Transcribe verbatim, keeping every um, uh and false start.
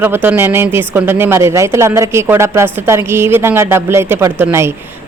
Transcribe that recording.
ప్రభుత్వం నిర్ణయం తీసుకుంటుంది. మరి రైతులందరికీ కూడా ప్రస్తుతానికి ఈ విధంగా డబ్బులు అయితే పడుతున్నాయి.